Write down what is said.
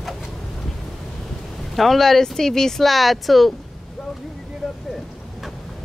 Don't let his TV slide, too. Bro, you can get up there.